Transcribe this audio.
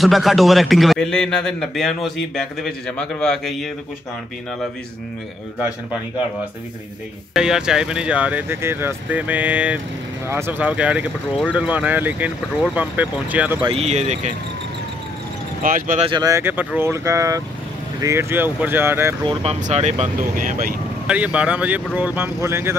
रुपया cut over acting के। पहले इन्हों के 90 नूं असीं बैंक दे विच जमा करवा के आइए ते कुछ खान पीन वाला भी राशन पानी घर वास्ते भी खरीद लईए। यार चाय पीने जा रहे थे कि रास्ते में आसफ साहब कह रहे कि पेट्रोल डलवाना है, लेकिन पेट्रोल पंप पे पहुँचे हैं तो भाई ये देखें आज पता चला है कि पेट्रोल का रेट जो है ऊपर जा रहा है, पेट्रोल पंप सारे बंद हो गए हैं भाई। यार ये 12 बजे पेट्रोल पंप खोलेंगे।